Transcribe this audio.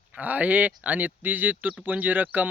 आहे आणि ती जी तुटपुंजी रक्कम.